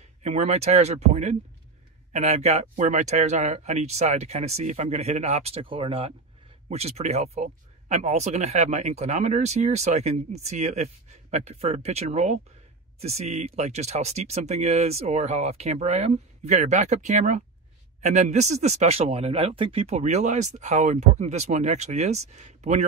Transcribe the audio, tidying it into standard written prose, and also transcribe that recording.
and where my tires are pointed. And I've got where my tires are on each side to kind of see if I'm going to hit an obstacle or not, which is pretty helpful. I'm also going to have my inclinometers here so I can see if for pitch and roll to see like just how steep something is or how off camber I am. You've got your backup camera. And then this is the special one. And I don't think people realize how important this one actually is. But when you're